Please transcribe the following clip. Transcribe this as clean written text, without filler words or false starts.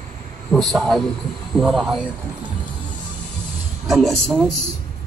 وسعادتكم ورعايتكم. الأساس.